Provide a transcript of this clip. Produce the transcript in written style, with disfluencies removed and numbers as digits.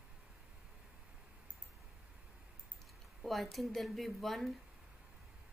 Oh, I think there'll be one.